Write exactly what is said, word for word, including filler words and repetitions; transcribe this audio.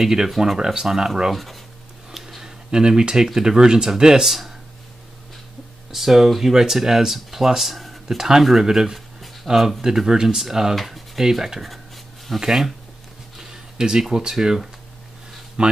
Negative one over epsilon naught rho. And then we take the divergence of this, so he writes it as plus the time derivative of the divergence of A vector, okay, is equal to